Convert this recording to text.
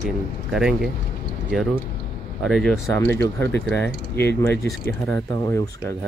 लेकिन करेंगे ज़रूर। और ये जो सामने जो घर दिख रहा है, ये मैं जिसके यहाँ रहता हूँ ये उसका घर।